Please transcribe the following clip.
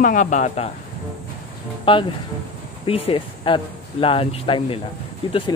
Mga bata, pag recess at lunch time nila, dito sila.